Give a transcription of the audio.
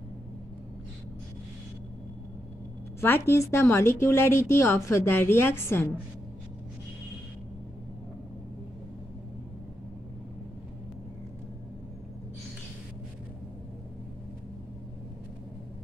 What is the molecularity of the reaction?